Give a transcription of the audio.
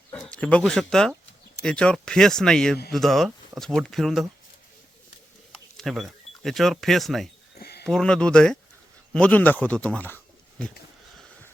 हे बघू शकता, याच्यावर फेस नाही आहे दुधावर. असं बोट फिरून दाखव. हे बघा, याच्यावर फेस नाही, पूर्ण दूध आहे. मोजून दाखवतो तुम्हाला.